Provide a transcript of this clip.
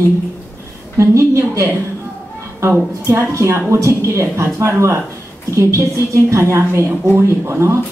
မနစ်မြုပ်တဲ့ ဟိုဘုရားသခင်က အိုးထိန်းပြတဲ့အခါ ကျမတို့က တကယ်ဖျက်ဆီးခြင်းခံရမယ့်အိုးတွေပေါ့နော်။